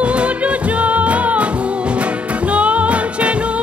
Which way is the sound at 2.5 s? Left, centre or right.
Right.